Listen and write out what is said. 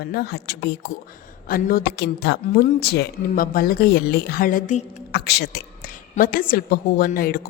ಹಚ್ಚಬೇಕು ಅನ್ನೋದಕ್ಕಿಂತ ಮುಂಚೆ ನಿಮ್ಮ ಬಲಗೈಯಲ್ಲಿ ಹಳದಿ ಅಕ್ಷತೆ ಮತ್ತು ಸ್ವಲ್ಪ ಹೂವನ್ನು ಹಿಡ್ಕೊಂಡು.